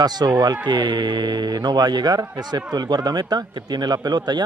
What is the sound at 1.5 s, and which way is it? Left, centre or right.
Speech, right.